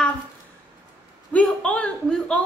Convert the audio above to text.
We all.